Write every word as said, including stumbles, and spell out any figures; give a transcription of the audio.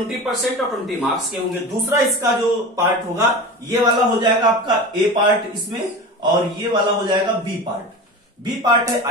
बीस परसेंट और बीस मार्क्स के होंगे। दूसरा इसका जो पार्ट होगा ये वाला हो जाएगा आपका ए पार्ट इसमें, और ये वाला हो जाएगा B part. B part है।